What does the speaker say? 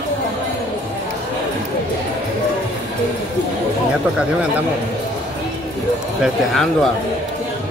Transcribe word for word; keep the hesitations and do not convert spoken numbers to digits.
En esta ocasión andamos festejando a